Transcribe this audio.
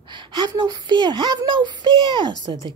Have no fear, have no fear, said the